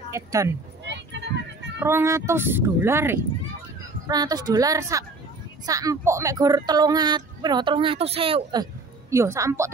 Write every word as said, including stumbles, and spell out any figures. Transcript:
Edan. rong atus dolar e. rong atus dolar sak sak empuk mek gor telung atus piro, telung atus sewu. Eh, iya, sak empuk.